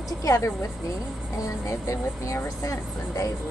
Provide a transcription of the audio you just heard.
Together with me, and they've been with me ever since, and they